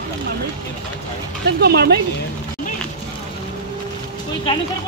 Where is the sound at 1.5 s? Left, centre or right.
Right.